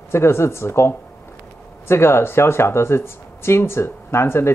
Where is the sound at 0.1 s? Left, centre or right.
Left.